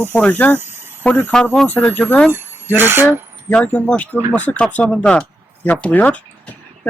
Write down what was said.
Bu proje polikarbon seracılığın yörede yaygınlaştırılması kapsamında yapılıyor.